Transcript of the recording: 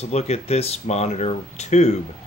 To look at this monitor tube.